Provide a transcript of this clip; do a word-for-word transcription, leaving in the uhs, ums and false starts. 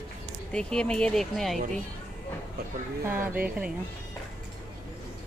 देखिए मैं ये देखने आई थी। हाँ देख रही हूँ।